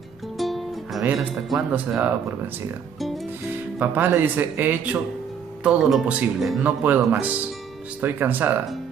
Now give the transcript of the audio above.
A ver hasta cuándo se daba por vencida. Papá le dice: he hecho todo lo posible, no puedo más, estoy cansada.